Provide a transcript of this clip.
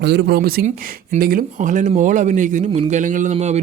അതൊരു പ്രോമിസിങ് ഉണ്ടെങ്കിലും മോഹൻലാലിന്റെ മോൾ അഭിനയിക്കുന്നതിന് മുൻകാലങ്ങളിൽ നമ്മൾ.